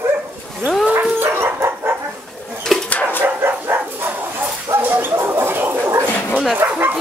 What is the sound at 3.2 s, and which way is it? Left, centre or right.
Dog, right.